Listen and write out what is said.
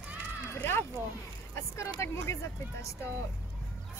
Brawo! A skoro tak mogę zapytać, to